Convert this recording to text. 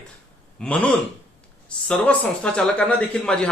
म्हणून सर्व संस्था चालकांना देखील माझी.